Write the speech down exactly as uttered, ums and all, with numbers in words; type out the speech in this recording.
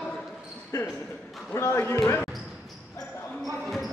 We're not like you.